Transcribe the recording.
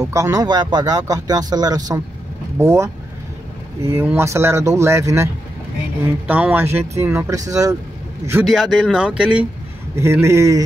O carro não vai apagar, o carro tem uma aceleração boa e um acelerador leve, né? Então a gente não precisa judiar dele não, que ele